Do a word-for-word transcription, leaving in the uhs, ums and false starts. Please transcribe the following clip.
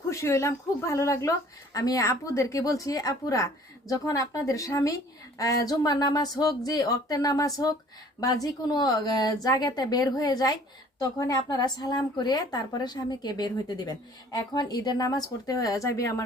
খুশি হইলাম, খুব ভালো লাগলো। আমি আপুদেরকে বলছি, আপুরা যখন আপনাদের স্বামী জুম্মার নামাজ হোক, যে অক্তের নামাজ হোক বা যে কোনো জায়গাতে বের হয়ে যায়, তখন আপনারা সালাম করে তারপরে স্বামীকে বের হইতে দিবেন। এখন ঈদের নামাজ পড়তে যাবে আমার।